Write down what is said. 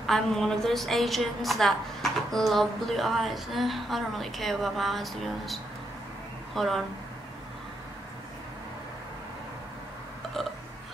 I'm one of those Asians that love blue eyes. I don't really care about my eyes, to be honest. Hold on.